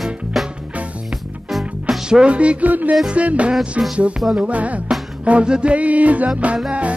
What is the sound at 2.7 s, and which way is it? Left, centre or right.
Music, right.